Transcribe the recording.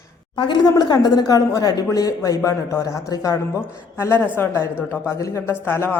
പകൽ നമ്മൾ കണ്ടതിനേക്കാളും ഒരു അടിപൊളി വൈബാണ് കേട്ടോ രാത്രി കാണുമ്പോൾ. നല്ല രസമുണ്ടായിരുന്നു കേട്ടോ. പകൽ കണ്ട സ്ഥലം.